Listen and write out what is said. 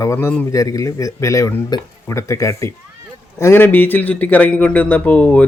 കുറവെന്നൊന്നും വിചാരിക്കില്ല, വിലയുണ്ട് ഇവിടത്തെ കാട്ടി. അങ്ങനെ ബീച്ചിൽ ചുറ്റിക്കറങ്ങിക്കൊണ്ടിരുന്നപ്പോൾ.